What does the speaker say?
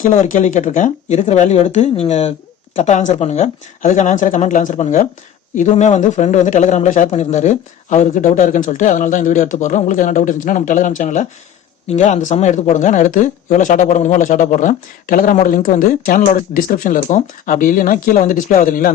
கீழே ஒரு கேள்வி கேட்டிருக்கேன். இருக்கிற வேல்யூ எடுத்து நீங்கள் கரெக்டாக ஆன்சர் பண்ணுங்கள். அதுக்கான ஆன்சரை கமெண்ட்ல ஆன்சர் பண்ணுங்கள். இதுவுமே வந்து ஃப்ரெண்டு வந்து டெலகிராமில் ஷேர் பண்ணியிருந்தாரு, அவருக்கு டவுட்டாக இருக்குன்னு சொல்லிட்டு. அதனால தான் இந்த வீடியோ எடுத்து போடுறேன். உங்களுக்கு எதனா டவுட் இருந்துச்சுன்னா நம்ம டெலிகிராம் சேனலில் நீங்கள் அந்த சம்மை எடுத்து போடுங்க. நான் எடுத்து எவ்வளோ ஷார்ட்டாக போட முடியுமோ அவ்வளோ ஷார்ட்டாக போடுறேன். டெலகிராமோட லிங்க் வந்து சேனலோட டிஸ்கிரிப்ஷனில் இருக்கும். அப்படி இல்லைன்னா கீழே வந்து டிஸ்பிளே ஆகுது இல்லைங்களா?